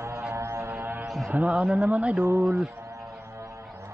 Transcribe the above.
Tamaan na naman, idol.